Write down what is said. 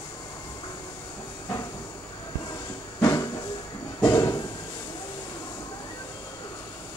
(no speech)